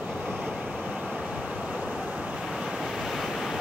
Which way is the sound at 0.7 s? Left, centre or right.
Centre.